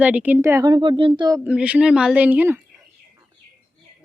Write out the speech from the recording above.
কিন্তু এখনও পর্যন্ত রেশনের মাল দেয়নি, হ্যাঁ না।